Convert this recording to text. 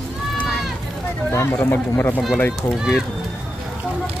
Ba, mura magwalay COVID.